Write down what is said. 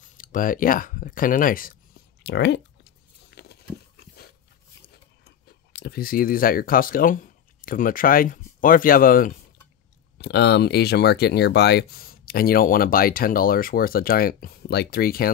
But yeah, they're kind of nice. All right. If you see these at your Costco, give them a try. Or if you have a Asian market nearby and you don't want to buy $10 worth of giant, like 3 cans.